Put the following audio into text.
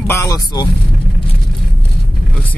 Bala só. Assim.